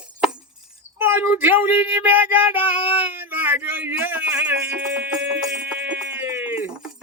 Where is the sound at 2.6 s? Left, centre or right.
Centre.